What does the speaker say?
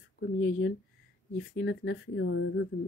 Deg wamyagen yeftin ad t-naf d udem.